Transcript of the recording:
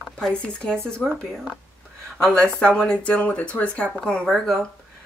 Pisces, Cancer, Scorpio. Unless someone is dealing with a Taurus, Capricorn, Virgo.